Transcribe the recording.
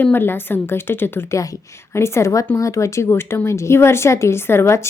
डिसेंबरला संकष्ट चतुर्थी आहे आणि सर्वात महत्त्वाची गोष्ट म्हणजे ही वर्षातील सर्वात